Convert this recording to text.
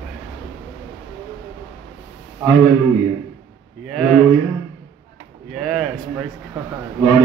Hallelujah. Yes. Hallelujah. Yes, praise God. Glory.